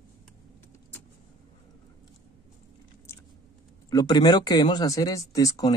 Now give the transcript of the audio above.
Lo primero que debemos hacer es desconectar.